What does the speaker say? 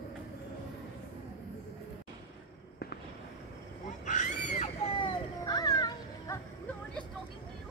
Hi. No one is talking to you.